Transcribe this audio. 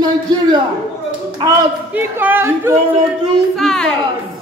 Nigeria at Ikorodu. Ikorodu.